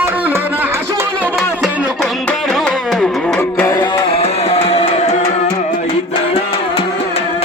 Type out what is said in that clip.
అశువులు బాసెను కొందరు. ఒక్కరా ఇద్దరా.